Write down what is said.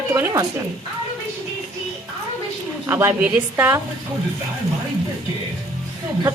একটুখানি মশলা, আবার বেরেস্তা।